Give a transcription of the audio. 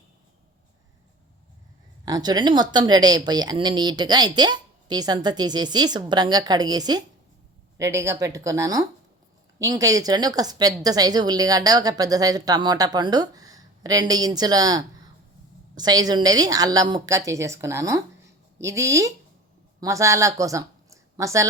చూడండి, మొత్తం రెడీ అయిపోయి అన్నీ నీట్గా అయితే పీస్ అంతా తీసేసి శుభ్రంగా కడిగేసి రెడీగా పెట్టుకున్నాను. ఇంకా ఇది చూడండి, ఒక పెద్ద సైజు ఉల్లిగడ్డ, ఒక పెద్ద సైజు టమోటా పండు, 2 ఇంచుల సైజు ఉండేది అల్లం ముక్క తీసేసుకున్నాను. ఇది మసాలా కోసం. మసాలా.